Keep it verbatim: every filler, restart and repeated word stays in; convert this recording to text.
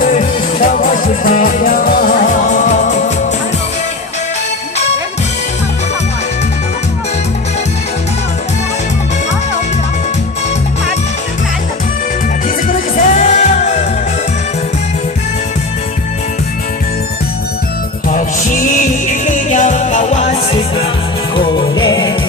보고 싶어요. 디스코 주세요. 혹시 그녀가 왔을까? 고래.